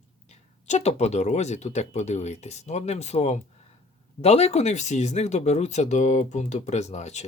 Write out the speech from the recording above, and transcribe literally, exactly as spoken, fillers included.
Чи то по дорозі, тут як подивитись. Ну, одним словом, далеко не всі з них доберуться до пункту призначення.